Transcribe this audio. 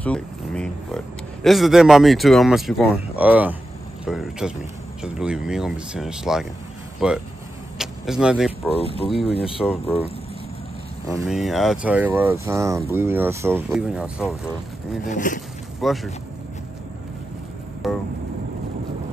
Too. I mean, but this is the thing about me too. I'm gonna speak on. But trust me, just believe in me. I'm gonna be sitting there slacking. But it's nothing, bro. Believe in yourself, bro. I mean, I tell you all the time, believe in yourself, believe in yourself, bro. Anything, bless you, bro.